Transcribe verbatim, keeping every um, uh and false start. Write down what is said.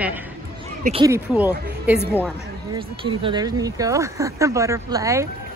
The kiddie pool is warm. Here's the kiddie pool. There's Nico, the butterfly.